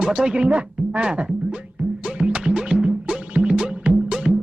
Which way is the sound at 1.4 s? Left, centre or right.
Right.